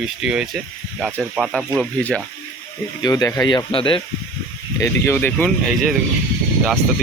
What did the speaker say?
বৃষ্টি হয়েছে, গাছের পাতা পুরো ভেজা। এদিকেও দেখাই আপনাদের, এদিকেও দেখুন, এই যে রাস্তাতে।